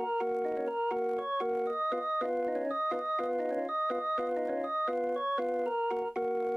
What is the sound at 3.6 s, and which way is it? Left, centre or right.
Music, right.